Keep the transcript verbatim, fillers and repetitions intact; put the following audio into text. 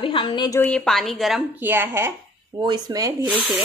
अभी हमने जो ये पानी गर्म किया है वो इसमें धीरे धीरे।